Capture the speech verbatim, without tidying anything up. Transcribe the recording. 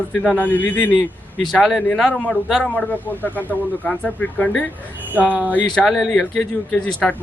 ವರ್ಷದಿಂದ ನಾನು ಇಲ್ಲಿದ್ದೀನಿ, ಈ ಶಾಲೆನ ಏನಾದ್ರು ಮಾಡಿ ಉದ್ಧಾರ ಮಾಡಬೇಕು ಅಂತಕ್ಕಂಥ ಒಂದು ಕಾನ್ಸೆಪ್ಟ್ ಇಟ್ಕೊಂಡು ಆ, ಈ ಶಾಲೆಯಲ್ಲಿ L K G U K G start.